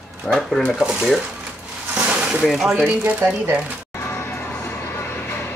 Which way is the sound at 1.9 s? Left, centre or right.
Centre.